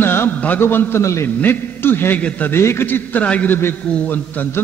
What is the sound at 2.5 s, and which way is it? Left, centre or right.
A man's voice, left.